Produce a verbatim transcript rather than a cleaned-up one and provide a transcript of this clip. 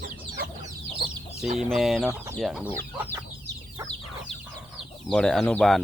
สี่แม่เนาะเลี้ยงลูก บ่ได้อนุบาล